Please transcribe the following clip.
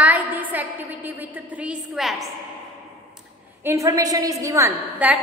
Try this activity with three squares. Information is given that.